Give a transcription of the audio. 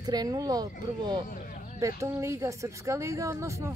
Krenulo prvo Beton liga, Srpska liga, odnosno.